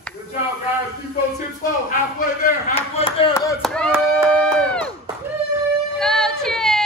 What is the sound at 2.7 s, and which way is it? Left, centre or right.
Speech, left.